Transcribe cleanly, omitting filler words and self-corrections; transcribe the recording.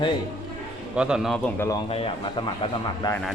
เฮ้ยกศน.โป่งตะลองใครอยากมาสมัครก็สมัครได้นะ